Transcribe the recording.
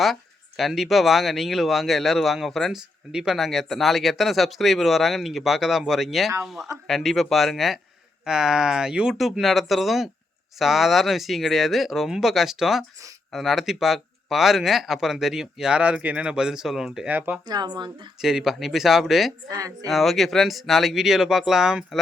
கண்டிப்பாக வாங்க, நீங்களும் வாங்க, எல்லாரும் வாங்க ஃப்ரெண்ட்ஸ். கண்டிப்பாக நாங்கள் நாளைக்கு எத்தனை சப்ஸ்கிரைபர் வராங்கன்னு நீங்கள் பார்க்க தான் போகிறீங்க. கண்டிப்பாக பாருங்கள். யூடியூப் நடத்துகிறதும் சாதாரண விஷயம் கிடையாது, ரொம்ப கஷ்டம். அதை நடத்தி பாருங்க, அப்புறம் தெரியும் யார் யாருக்கு என்னென்ன பதில் சொல்லணுன்ட்டு. ஏப்பா? ஆமாங்க. சரிப்பா, நீ போய் சாப்பிடு. ஓகே ஃப்ரெண்ட்ஸ், நாளைக்கு வீடியோவில் பார்க்கலாம்.